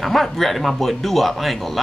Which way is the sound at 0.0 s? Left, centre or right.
Centre.